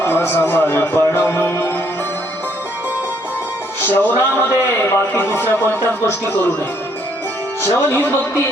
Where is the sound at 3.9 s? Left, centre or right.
Left.